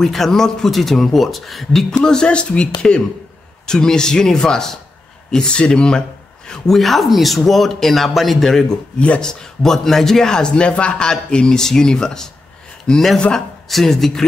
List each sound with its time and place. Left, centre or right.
0.0 s speech: centre
2.0 s a man's voice: centre
6.7 s a man's voice: centre